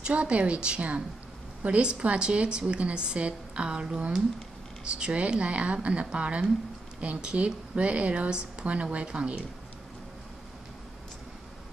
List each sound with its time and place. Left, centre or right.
0.0 s a woman's voice: right